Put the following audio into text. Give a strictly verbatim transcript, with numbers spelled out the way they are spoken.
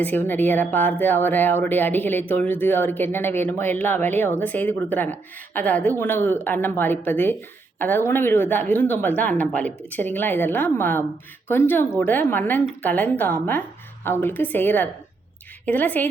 சிவனடியாரை பார்த்து அவரை அவருடைய அடிகளை தொழுது அவருக்கு என்னென்ன வேணுமோ எல்லா வேலையும் அவங்க செய்து கொடுக்குறாங்க. அதாவது உணவு அன்னம் பாலிப்பது, அதாவது உணவிடுவது தான் விருந்தோம்பல் தான் அன்னம் பாலிப்பு, சரிங்களா? இதெல்லாம் ம கொஞ்சம் கூட மனம் கலங்காமல் அவங்களுக்கு செய்கிறார். இதெல்லாம் செய்து.